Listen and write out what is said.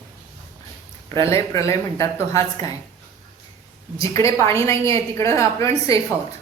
प्रलय प्रलय म्हणतात तो हाच काय, जिकडे पाणी नाही आहे तिकडं आपण सेफ आहोत.